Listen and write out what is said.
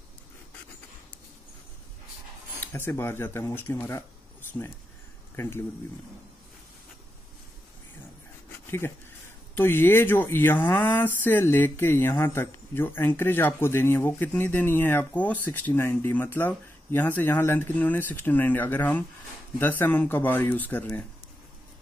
ऐसे बाहर जाता है मोस्टली हमारा उसमें कैंटिलीवर बीम में, ठीक है। तो ये जो यहां से लेके यहां तक जो एंकरेज आपको देनी है वो कितनी देनी है आपको, 69D। मतलब यहां से यहां लेंथ कितनी होनी है, 69D, अगर हम 10 mm का बार यूज कर रहे हैं।